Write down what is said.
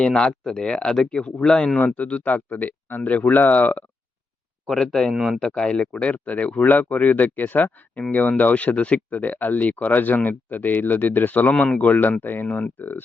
ಏನಾಗ್ತದೆ, ಅದಕ್ಕೆ ಹುಳ ಎನ್ನುವಂಥದ್ದು ತಾಗ್ತದೆ. ಅಂದರೆ ಹುಳ ಕೊರೆತ ಎನ್ನುವಂಥ ಕಾಯಿಲೆ ಕೂಡ ಇರ್ತದೆ. ಹುಳ ಕೊರೆಯುವುದಕ್ಕೆ ಸಹ ನಿಮಗೆ ಒಂದು ಔಷಧ ಸಿಗ್ತದೆ. ಅಲ್ಲಿ ಕೊರಾಜನ್ ಇರ್ತದೆ, ಇಲ್ಲದಿದ್ದರೆ ಸೊಲೊಮನ್ ಗೋಲ್ಡ್ ಅಂತ ಎನ್ನುವಂಥ.